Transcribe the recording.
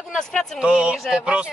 U nas w pracy mówili, że To po prostu.